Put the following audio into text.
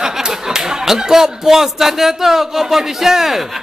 Engkau bos sana tu, kau bos Michelle.